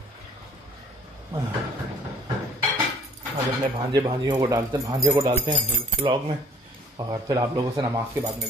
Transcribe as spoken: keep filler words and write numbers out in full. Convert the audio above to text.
अब अपने भांजे भांजियों को डालते हैं, भांजे को डालते हैं व्लॉग में, और फिर आप लोगों से नमाज के बाद में।